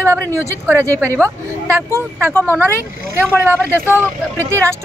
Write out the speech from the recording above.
ଭାବରେ ନିୟୋଜିତ କରାଯାଇପାରିବ, ତାଙ୍କୁ ତାଙ୍କ ମନରେ କେଉଁଭଳି ଭାବରେ ଦେଶ ପ୍ରୀତି, ରାଷ୍ଟ୍ର।